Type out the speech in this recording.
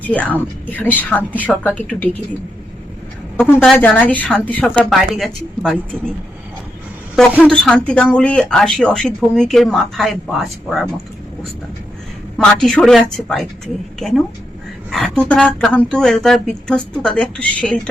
যে এখানে শান্তি সরকারকে একটু ডেকে দিন। তখন তারা জানায় যে শান্তি সরকার বাইরে গেছে, বাড়িতে নেই। তখন তো শান্তি গাঙ্গুলি আর সে অসিত ভৌমিকের মাথায় বাজ পড়ার মতো অবস্থা, মাটি সরে যাচ্ছে পায়ের থেকে। কেন এত তারা ক্লান্ত, এত তারা বিধ্বস্ত, তাদের একটা শেল্টার।